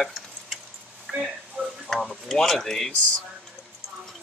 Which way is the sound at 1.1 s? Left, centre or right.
Centre.